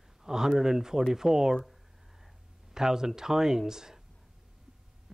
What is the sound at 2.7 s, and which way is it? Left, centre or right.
A man's voice, centre.